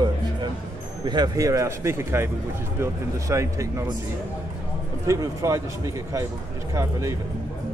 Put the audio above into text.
Works. And we have here our speaker cable, which is built in the same technology. And people who've tried the speaker cable just can't believe it.